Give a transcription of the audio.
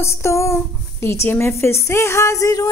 दोस्तों, लीजिए मैं फिर से हाजिर हूँ।